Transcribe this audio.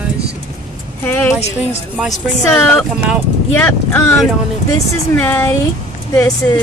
Hey. My spring is about to come out. Yep. This is Maddie. This is.